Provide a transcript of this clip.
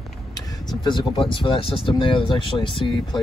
Some physical buttons for that system there. There's actually a CD player.